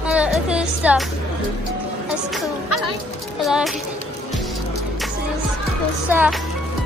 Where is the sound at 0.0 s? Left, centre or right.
Centre.